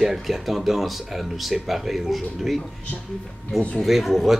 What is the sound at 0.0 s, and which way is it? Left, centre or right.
Speech, centre.